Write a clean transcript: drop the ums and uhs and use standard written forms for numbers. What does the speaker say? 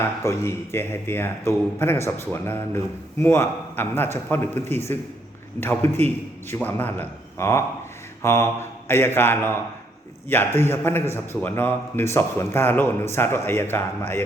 18 ces hais tias tus พนักงานสอบสวน no nws muaj อำนาจเฉพาะ nws พื้นที่ xwb, dhau พื้นที่ tsis muaj อำนาจ lawm os. Ho อัยการ los yam twg yog พนักงานสอบสวน no nws สอบสวน tag lawm nws xa rau อัยการ mas อัย